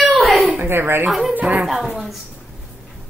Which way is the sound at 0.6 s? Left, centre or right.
Right.